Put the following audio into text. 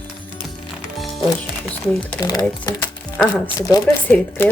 Ой, щось не відкривається. Ага, все добре, все відкрилося.